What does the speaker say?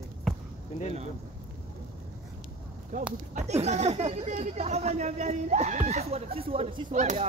Twendeni. Sisi wote, sisi wote, sisi wote.